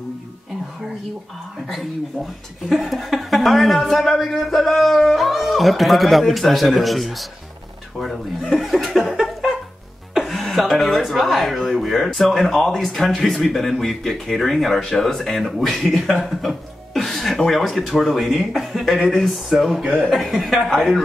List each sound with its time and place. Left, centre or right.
2.7 s speech: centre
8.5 s laughter: centre
10.1 s music: centre
10.4 s speech: centre
16.4 s chuckle: centre
17.5 s speech: centre
19.8 s speech: centre
20.1 s speech: centre